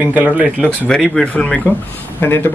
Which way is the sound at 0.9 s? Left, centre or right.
Centre.